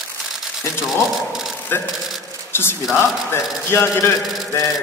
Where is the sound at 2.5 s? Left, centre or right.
Left.